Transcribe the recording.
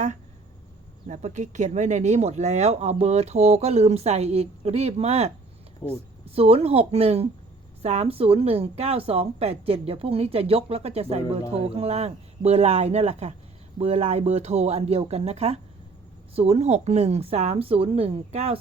นะป้ากิ๊กเขียนไว้ในนี้หมดแล้ว เอาเบอร์โทรก็ลืมใส่อีกรีบมาก พูด 061 301 9287 เดี๋ยวพรุ่งนี้จะยกแล้วก็จะใส่เบอร์โทรข้างล่าง เบอร์ไลน์นั่นแหละค่ะ เบอร์ไลน์เบอร์โทรอันเดียวกันนะคะ 061 301